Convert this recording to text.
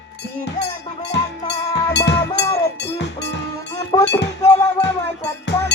तिने दुबळ्यांना मामा रक्षिती, पुत्री केला बाबा.